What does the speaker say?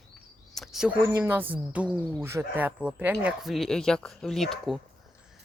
Сьогодні в нас дуже тепло, прям як влітку.